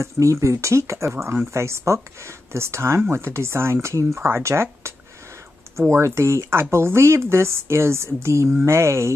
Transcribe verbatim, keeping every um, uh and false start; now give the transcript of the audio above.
With Me Boutique over on Facebook, this time with the Design Team Project for the, I believe this is the May.